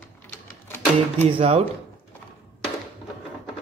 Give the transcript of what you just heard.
Take these out.